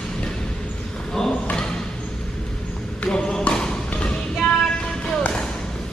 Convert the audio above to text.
Oh. Belum. 3-7.